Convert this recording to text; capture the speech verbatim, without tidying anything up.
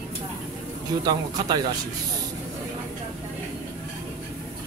牛タンは硬いらしいです。